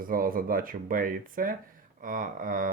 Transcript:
Розв'язала задачу B і C, а